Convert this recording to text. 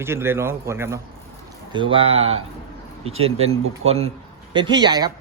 พี่ชื่นดูแลน้องทุกคนครับเนาะ ถือว่า พี่ชื่นเป็นบุคคลเป็นพี่ใหญ่ครับ